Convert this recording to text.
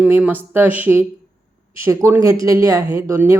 मी मस्त अशी शेकून घेतलेली आहे दोन्ही.